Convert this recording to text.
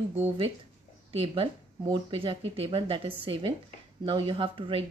Go with table mode पे जाके table, that is 7. Now you have to write.